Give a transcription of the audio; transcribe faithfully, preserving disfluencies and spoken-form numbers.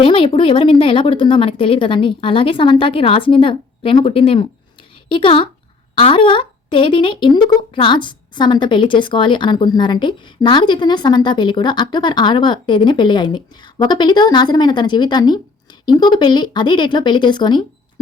ప్రేమ ఎప్పుడు ఎవరి మీద ఎలా పుడుతుందో మనకు తెలియదు కదండి. అలాగే సమంతకి రాజ్ మీద ప్రేమ పుట్టిందేమో. ఇక ఆరవ తేదీనే ఎందుకు రాజ్ సమంత పెళ్లి చేసుకోవాలి అని అనుకుంటున్నారంటే, నాగ చైతన్య సమంత పెళ్లి కూడా అక్టోబర్ ఆరవ తేదీనే పెళ్లి అయింది. ఒక పెళ్లితో నాశనమైన తన జీవితాన్ని ఇంకొక పెళ్లి అదే డేట్లో పెళ్లి చేసుకొని.